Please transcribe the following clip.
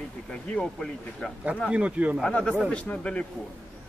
Геополитика. Откинуть ее надо. Она достаточно далеко.